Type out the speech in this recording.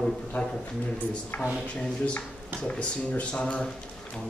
We Protect Our Community as the Climate Changes. It's at the Senior Center.